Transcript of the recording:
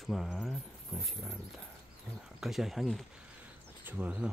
주말 보내시기 바랍니다. 아카시아 향이 아주 좋아서.